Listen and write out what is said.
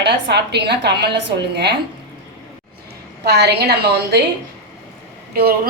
வடை சாப்பிட்டீங்கன்னா கமெண்டில் சொல்லுங்கள். பாருங்க, நம்ம வந்து இப்படி ஒரு.